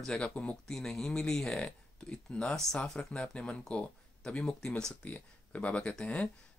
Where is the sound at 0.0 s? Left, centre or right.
Centre.